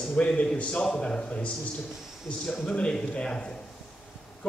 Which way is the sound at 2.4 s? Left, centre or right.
Centre.